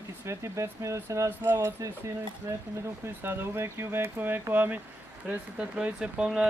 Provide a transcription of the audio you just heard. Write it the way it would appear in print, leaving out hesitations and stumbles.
I sveti, bed smiluj se nas, slava Otcu i Sinu i Svetome Duhu i sada uvek i u veku vekova. Amin. Presveta Trojice, pomili.